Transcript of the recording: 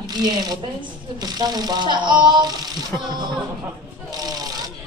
EDM, 뭐 댄스, 보사노바. 자,